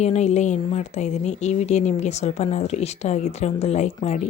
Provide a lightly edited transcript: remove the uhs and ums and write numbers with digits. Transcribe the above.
ಏನೋ ಇಲ್ಲೇ ಎಂಡ್ ಮಾಡ್ತಾ ಇದ್ದೀನಿ. ಈ ವಿಡಿಯೋ ನಿಮಗೆ ಸ್ವಲ್ಪನಾದರೂ ಇಷ್ಟ ಆಗಿದ್ದರೆ ಒಂದು ಲೈಕ್ ಮಾಡಿ.